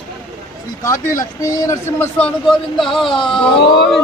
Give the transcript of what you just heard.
Shri Kadri Lakshmi Narasimhaswamy Govinda.